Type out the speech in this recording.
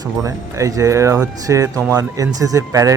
এই যে এরা হচ্ছে তোমার এনসিসির প্যারেড।